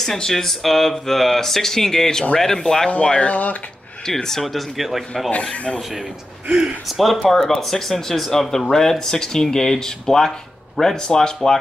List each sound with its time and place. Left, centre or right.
0.0 s speech: centre
3.1 s speech: left
4.0 s speech: centre
5.4 s speech: left
6.9 s speech: centre